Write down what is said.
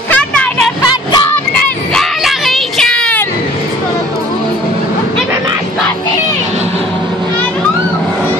Kann deine verdorbene Seele riechen! Gib mir mal Tussi! Hallo?